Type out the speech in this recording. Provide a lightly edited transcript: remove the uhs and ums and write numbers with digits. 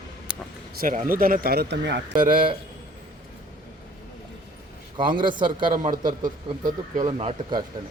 Sir, ಅನುದಾನ ತಾರತಮ್ಯ ಬೇರೆ ಕಾಂಗ್ರೆಸ್ ಸರ್ಕಾರ ಮಾಡ್ತಾ ಇರ್ತಕ್ಕಂಥದ್ದು ಕೇವಲ ನಾಟಕ ಅಷ್ಟೇ.